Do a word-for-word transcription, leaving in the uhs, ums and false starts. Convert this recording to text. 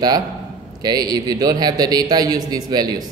Okay, if you don't have the data, use these values.